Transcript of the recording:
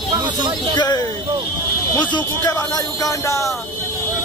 Muzukuke, muzukuke Bannayuganda.